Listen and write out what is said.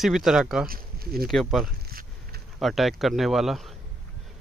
किसी भी तरह का इनके ऊपर अटैक करने वाला।